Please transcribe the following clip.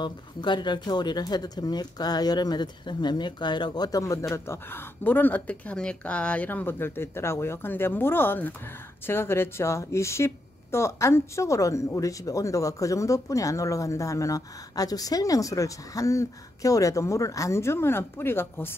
분갈이를 겨울이를 해도 됩니까? 여름에도 해도 됩니까? 이러고 어떤 분들은 또 물은 어떻게 합니까? 이런 분들도 있더라고요. 근데 물은 제가 그랬죠. 20도 안쪽으로 우리 집의 온도가 그 정도뿐이 안 올라간다 하면은 아주 생명수를 한 겨울에도 물을 안 주면은 뿌리가